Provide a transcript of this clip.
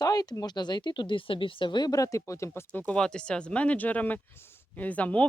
сайт, можна зайти туди, собі все вибрати, потім поспілкуватися з менеджерами, замовити.